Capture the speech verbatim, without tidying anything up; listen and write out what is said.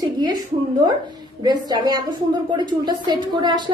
গিয়ে সুন্দর ড্রেসটা। আমি এত সুন্দর করে চুলটা সেট করে আসলাম।